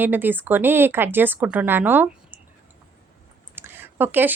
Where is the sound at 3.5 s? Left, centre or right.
Centre.